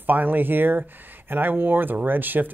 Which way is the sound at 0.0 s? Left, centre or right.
Right.